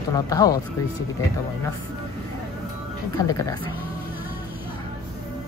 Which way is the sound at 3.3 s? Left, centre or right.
Centre.